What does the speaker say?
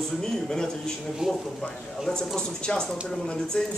Розумію, мене тоді ще не було в компанії, але це просто вчасно отримана ліцензія.